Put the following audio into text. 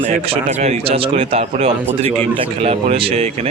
100 টাকা রিচার্জ করে তারপরে অল্প দেরি গেমটা খেলার পরে সে এখানে।